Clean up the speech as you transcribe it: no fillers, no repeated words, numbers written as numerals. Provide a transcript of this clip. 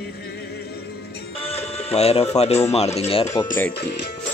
YRF वाले वो मार देंगे यार कॉपीराइट के लिए।